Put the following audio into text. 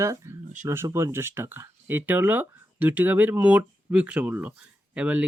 950 টাকা। এটা হলো দুটি গাভীর মোট বিক্রয় মূল্য। এবার।